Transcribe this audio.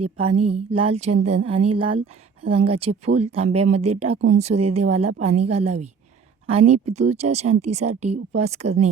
पाणी, लाल चंदन आणि लाल रंगाचे फूल तांब्यामध्ये टाकून सूर्यदेवाला पाणी घालावे आणि पितृच्या शांतीसाठी उपवास करणे.